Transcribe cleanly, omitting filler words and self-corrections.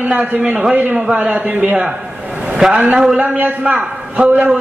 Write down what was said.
الناس من غير مبالاة بها، كأنه لم يسمع قوله.